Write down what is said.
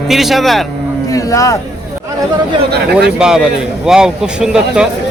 30,000। 3 লাখ। ওরে বাবা রে, ওয়াও, খুব সুন্দর তো।